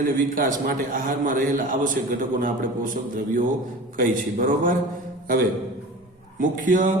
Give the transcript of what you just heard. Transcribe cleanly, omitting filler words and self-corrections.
અને વિકાસ માટે આહારમાં રહેલા આવશ્યક ઘટકોને આપણે પોષક દ્રવ્યો કહી છીએ, બરોબર? હવે મુખ્ય